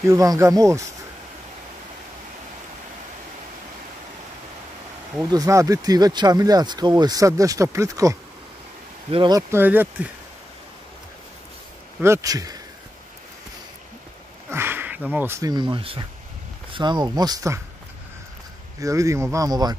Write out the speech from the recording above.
Ili vam ga most. Ovdje zna biti i veća Miljacka, ovo je sad nešto plitko. Vjerovatno je ljeti veći. Da malo snimimo i sa samog mosta i da vidimo vam ovaj.